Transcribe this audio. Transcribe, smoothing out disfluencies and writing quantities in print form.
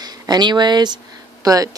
Anyways, but